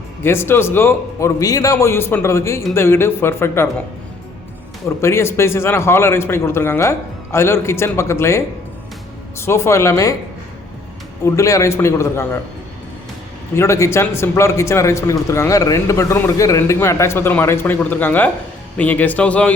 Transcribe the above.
Guest ஹவுஸ்க்கோ ஒரு வீடாகவோ use பண்ணுறதுக்கு இந்த வீடு பர்ஃபெக்டாக இருக்கும். ஒரு பெரிய ஸ்பேசஸான ஹால் அரேஞ்ச் பண்ணி கொடுத்துருக்காங்க. அதில் ஒரு கிச்சன் பக்கத்துலேயே சோஃபா எல்லாமே வுட்லேயே அரேஞ்ச் பண்ணி கொடுத்துருக்காங்க. இதோட கிச்சன் சிம்பிளாக ஒரு கிச்சன் அரேஞ்ச் பண்ணி கொடுத்துருக்காங்க. ரெண்டு பெட்ரூம் இருக்குது. ரெண்டுக்குமே attach bathroom arrange பண்ணி கொடுத்துருக்காங்க. நீங்கள் கெஸ்ட் ஹவுஸாக.